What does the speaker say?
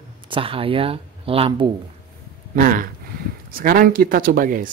cahaya lampu. Nah, sekarang kita coba guys.